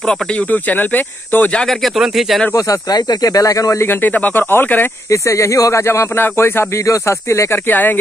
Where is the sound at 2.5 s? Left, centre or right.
Left.